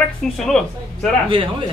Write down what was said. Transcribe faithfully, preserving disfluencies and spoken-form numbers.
Será que funcionou? Será? Vamos ver, vamos ver.